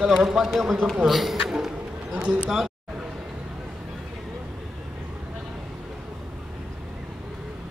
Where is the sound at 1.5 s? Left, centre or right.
Centre.